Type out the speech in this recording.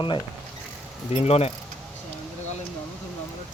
ఉన్నాయి దీనిలోనే.